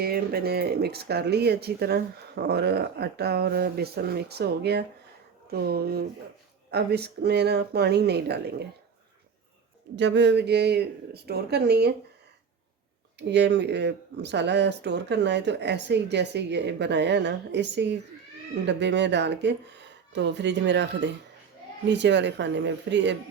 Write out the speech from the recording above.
मैंने मिक्स कर ली है अच्छी तरह और आटा और बेसन मिक्स हो गया। तो अब इसमें ना पानी नहीं डालेंगे। जब ये स्टोर करनी है, ये मसाला स्टोर करना है, तो ऐसे ही जैसे ये बनाया है ना, इसी डब्बे में डाल के तो फ्रिज में रख दें, नीचे वाले खाने में। फ्री।